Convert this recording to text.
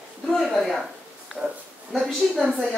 Другий варіант. Напишіть нам заяву.